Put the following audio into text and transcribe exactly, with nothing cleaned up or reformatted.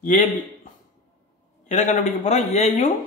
AB எதை கண்டுபிடிக்க போகிறோம்? ஏயும்.